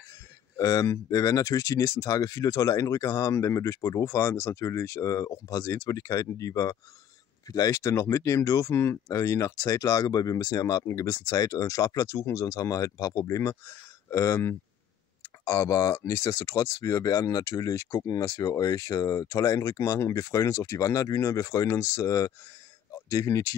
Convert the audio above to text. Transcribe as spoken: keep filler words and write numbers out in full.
Ähm, wir werden natürlich die nächsten Tage viele tolle Eindrücke haben. Wenn wir durch Bordeaux fahren, ist natürlich äh, auch ein paar Sehenswürdigkeiten, die wir vielleicht dann noch mitnehmen dürfen, äh, je nach Zeitlage, weil wir müssen ja mal ab einer gewissen Zeit äh, einen Schlafplatz suchen, sonst haben wir halt ein paar Probleme. Ähm, aber nichtsdestotrotz, wir werden natürlich gucken, dass wir euch äh, tolle Eindrücke machen und wir freuen uns auf die Wanderdüne. Wir freuen uns äh, definitiv.